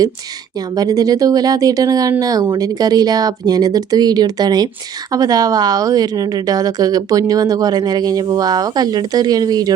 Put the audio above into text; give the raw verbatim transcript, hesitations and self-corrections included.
ഞാൻ പരുന്തിന്റെ തൂവൽ ആദ്യമായിട്ടാണ് കാണുന്നത്, അതുകൊണ്ട് എനിക്കറിയില്ല. അപ്പം ഞാനിതെടുത്ത് വീഡിയോ എടുത്താണ്. അപ്പോൾ അതാ വാവ വരുന്നുണ്ട് കേട്ടോ. അതൊക്കെ പൊന്നു വന്ന് കുറേ നേരം കഴിഞ്ഞപ്പോൾ വാവ കല്ലെടുത്ത് എറിയാണ് വീഡിയോ.